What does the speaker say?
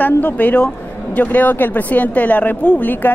Pero yo creo que el presidente de la República,